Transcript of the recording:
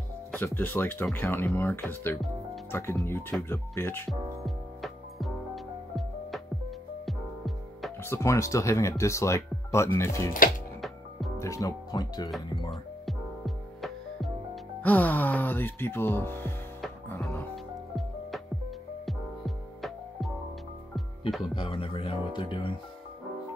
Except dislikes don't count anymore because they're fucking YouTube's a bitch. What's the point of still having a dislike button if you... There's no point to it anymore. Ah, these people... I don't know. People in power never know what they're doing.